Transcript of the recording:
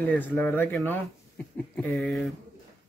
La verdad que no.